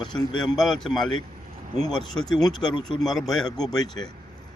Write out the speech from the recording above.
વસંતભાઈ અંબાલાલ છે માલિક. હું વર્ષોથી હું જ કરું છું. મારો ભાઈ હગ્ગો ભાઈ છે.